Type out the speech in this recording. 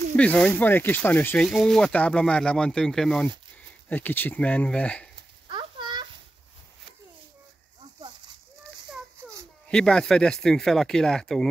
Bizony, van egy kis tanösvény. Ó, a tábla már le van tönkre, van egy kicsit menve. Hibát fedeztünk fel a kilátón.